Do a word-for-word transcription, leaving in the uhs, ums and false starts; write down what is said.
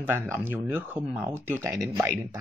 Vàng lỏng nhiều nước, không máu, tiêu chảy đến bảy đến tám.